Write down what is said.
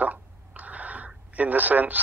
In the sense